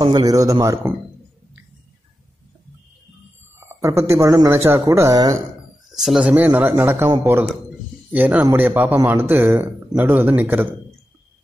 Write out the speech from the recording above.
விரோதமாக இருக்கும். பிரபத்தி பண்ணணும்னு நினச்சா கூட சில சமயம் நடக்காமல் போகிறது. ஏன்னா நம்முடைய பாப்பமானது நடு வந்து நிற்கிறது.